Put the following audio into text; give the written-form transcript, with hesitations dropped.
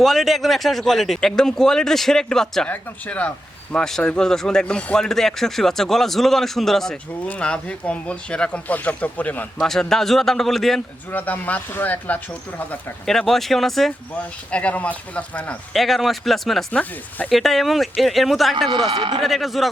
Quality একদম 100 100 quality, একদম কোয়ালিটিতে সেরা একটি বাচ্চা। একদম সেরা। মাশাআল্লাহ দর্শক বন্ধু, একদম কোয়ালিটিতে 100 100 বাচ্চা। গলা ঝুলো তো অনেক সুন্দর আছে। ঝুল, নাভি, কম্বল সেরকম পর্যাপ্ত পরিমাণ। মাশাআল্লাহ, জোড়া দামটা বলে দিয়েন। জোড়া দাম মাত্র 1,70,000 টাকা। এটা বয়স কেমন আছে? বয়স 11 মাস প্লাস মাইনাস। 11 মাস প্লাস মাইনাস না? এটা এবং এর মতো আরেকটা গরু আছে, দুটাতে একটা জোড়া।